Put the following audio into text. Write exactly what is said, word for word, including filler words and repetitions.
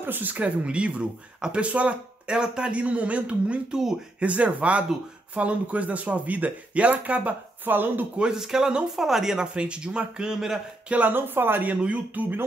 A pessoa escreve um livro, a pessoa ela, ela tá ali num momento muito reservado, falando coisas da sua vida, e ela acaba falando coisas que ela não falaria na frente de uma câmera, que ela não falaria no YouTube, não.